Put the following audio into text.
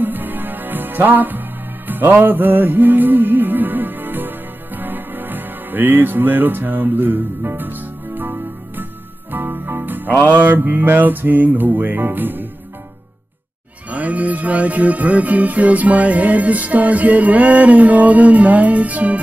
Top of the heap. These little town blues are melting away. Time is right, your perfume fills my head, the stars get red and all the nights so